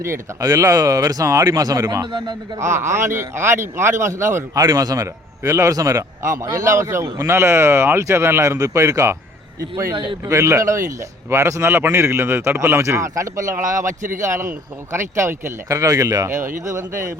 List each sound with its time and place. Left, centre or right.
0.0 s a man's voice: right
2.6 s speech: right
4.5 s a man's voice: right
10.2 s speech: right